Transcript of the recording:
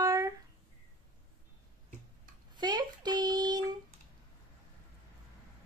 15.